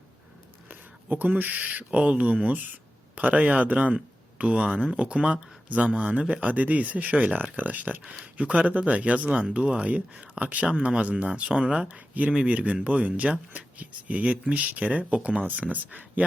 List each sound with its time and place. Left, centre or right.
0.7 s speech: right
8.0 s speech: right
8.4 s speech: right
14.3 s speech: right
14.8 s speech: right